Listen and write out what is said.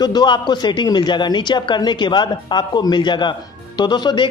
तो दो आपको सेटिंग मिल जाएगा। नीचे आप करने के बाद आपको मिल जाएगा। तो दोस्तों देख